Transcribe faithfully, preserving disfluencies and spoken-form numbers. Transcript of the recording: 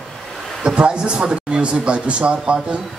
The prizes for the music by Tushar Patil.